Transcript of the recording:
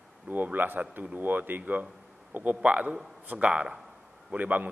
12, 1, 2, 3. Pukul 4 tu segar dah. Boleh bangun.